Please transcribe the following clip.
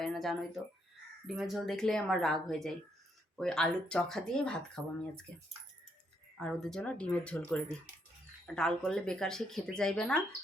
না, জানোই তো। ডিমের ঝোল দেখলেই আমার রাগ হয়ে যায়। ওই আলুর চখা দিয়েই ভাত খাবো আমি আজকে। আর ওদের জন্য ডিমের ঝোল করে দিই। ডাল করলে বেকার সে খেতে চাইবে না।